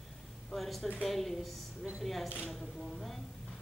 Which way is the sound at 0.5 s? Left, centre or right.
Centre.